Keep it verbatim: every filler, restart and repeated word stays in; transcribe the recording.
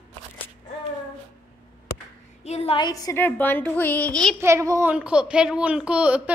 ये लाइट्स इधर बंद हुईगी, फिर वो उनको फिर वो उनको।